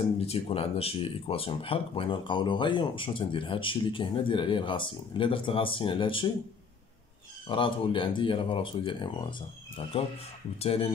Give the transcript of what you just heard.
ملي تيكون عندنا شي équation بحال بغينا نلقاو le rayon، شنو تندير؟ هادشي اللي كاين هنا دير عليه ال racine. الا درت ال racine على هادشي راه تولي عندي هي la valeur absolue ديال n moins 1، d'accord؟ وبالتالي.